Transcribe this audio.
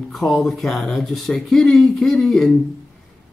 Call the cat. I'd just say, "Kitty, kitty," and